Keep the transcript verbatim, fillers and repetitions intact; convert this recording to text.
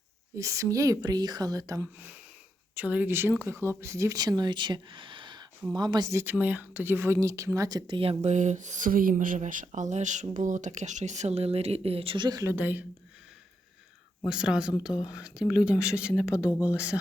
Із сім'єю приїхали там чоловік з жінкою, хлопець з дівчиною чи мама з дітьми. Тоді в одній кімнаті ти якби своїми живеш. Але ж було таке, що й селили рі- е, чужих людей ось разом, то тим людям щось і не подобалося.